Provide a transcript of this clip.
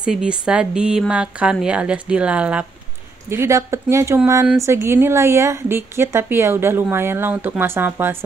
Bisa dimakan ya, alias dilalap. Jadi dapetnya cuman segini lah ya, dikit, tapi ya udah lumayan lah untuk masa-masa.